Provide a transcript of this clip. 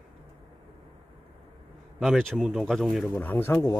남해 천문동 가족 여러분 항상 고맙습니다.